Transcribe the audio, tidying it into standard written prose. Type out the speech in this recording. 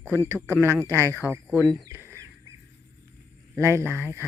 คุณทุกกำลังใจขอบคุณ หลายๆค่ะ